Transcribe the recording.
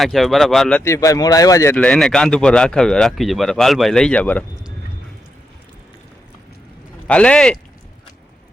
નાખ્યા બરાબર. લતીફભાઈ મોડા આવ્યા છે એટલે એને કાંધ ઉપર રાખવી છે બરફ. હાલ ભાઈ, લઈ જા બરફ. હાલે.